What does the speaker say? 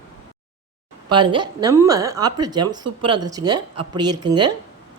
பாருங்கள், நம்ம apple jam சூப்பராக வந்துருச்சுங்க. அப்படியே இருக்குங்க.